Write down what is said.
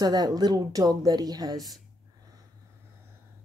That little dog that he has.